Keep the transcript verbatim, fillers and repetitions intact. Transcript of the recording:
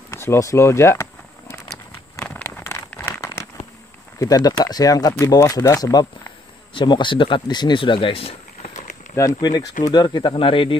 Slow-slow aja. Kita dekat, saya angkat di bawah sudah sebab saya mau kasih dekat di sini sudah guys. Dan queen excluder kita kena ready.